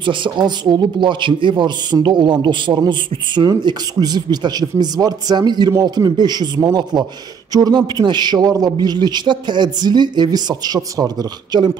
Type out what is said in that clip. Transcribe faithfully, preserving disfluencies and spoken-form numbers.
Büdcəsi az olub, lakin ev arzusunda olan dostlarımız üçün eksklüziv bir təklifimiz var. Cəmi iyirmi altı min beş yüz manatla görünən bütün əşyalarla birlikdə təcili evi satışa çıxardırıq. Gəlin.